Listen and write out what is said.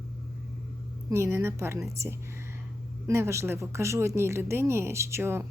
Ні, не напарниці. Неважливо, кажу одній людині, що.